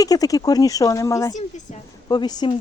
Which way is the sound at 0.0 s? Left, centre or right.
Centre.